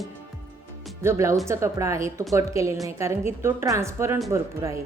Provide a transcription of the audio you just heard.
जो ब्लाऊजचा कपडा आहे तो कट केलेला नाही, कारण की तो ट्रान्सपरंट भरपूर आहे.